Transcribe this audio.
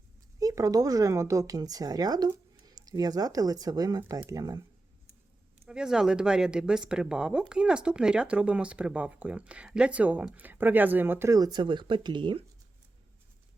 І продовжуємо до кінця ряду в'язати лицевими петлями. Пров'язали два ряди без прибавок і наступний ряд робимо з прибавкою. Для цього пров'язуємо 3 лицевих петлі.